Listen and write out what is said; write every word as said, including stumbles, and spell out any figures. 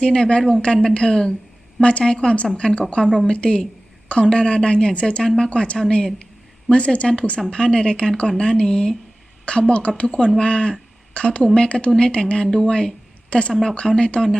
ที่ในแวดวงการบันเทิง มาจะให้ความสำคัญกับความโรแมนติกของดาราดังอย่างเซียวจ้านมากกว่าชาวเน็ต เมื่อเซียวจ้านถูกสัมภาษณ์ในรายการก่อนหน้านี้ เขาบอกกับทุกคนว่า เขาถูกแม่กระตุ้นให้แต่งงานด้วย แต่สำหรับเขาในตอนนั้น